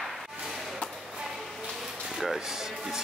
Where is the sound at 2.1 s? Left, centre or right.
Centre.